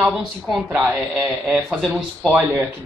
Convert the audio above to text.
Vão se encontrar. Fazendo um spoiler aqui.